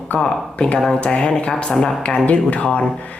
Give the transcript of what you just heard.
ก็เป็นกำลังใจให้นะครับสำหรับการยื่นอุทธรณ์